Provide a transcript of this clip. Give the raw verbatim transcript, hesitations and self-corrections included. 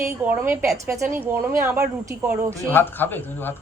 এই গরমে প্যাচ প্যাচানি গরমে আবার রুটি করো। তুমি ভাত খাবে? তুমি তো ভাত।